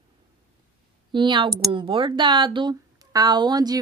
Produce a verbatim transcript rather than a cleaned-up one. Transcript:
em algum bordado, aonde